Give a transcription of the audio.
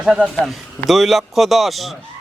হাজার দাম। 2,10,000।